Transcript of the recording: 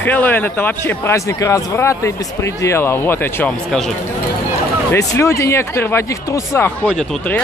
Хэллоуин — это вообще праздник разврата и беспредела. Вот о чем скажу. Здесь люди некоторые в одних трусах ходят. Вот.